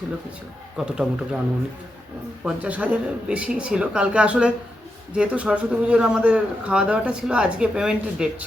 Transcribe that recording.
ছিল কিছু। কতটা মোটামুটি আনুমানিক? 50,000-এর বেশি ছিল। কালকে আসলে যেহেতু সরস্বতী পুজোর আমাদের খাওয়া দাওয়াটা ছিল, আজকে পেমেন্টের ডেট।